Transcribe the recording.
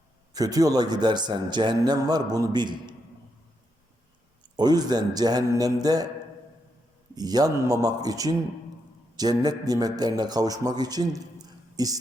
Kötü yola gidersen cehennem var, bunu bil. O yüzden cehennemde yanmamak için, cennet nimetlerine kavuşmak için.